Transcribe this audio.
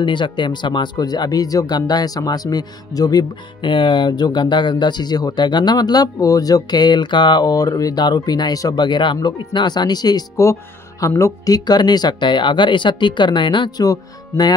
नहीं सकते हम समाज को। अभी जो गंदा है समाज में, जो भी जो गंदा गंदा चीज़ें होता है, गंदा मतलब वो जो खेल का और दारू पीना ये सब वगैरह, हम लोग इतना आसानी से इसको हम लोग ठीक कर नहीं सकता है। अगर ऐसा ठीक करना है ना, जो नया।